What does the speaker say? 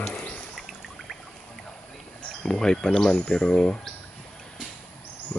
Buhay pa naman pero.